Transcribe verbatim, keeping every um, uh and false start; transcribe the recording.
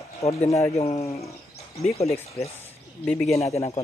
Ordinaryong Bicol Express, bibigyan natin ng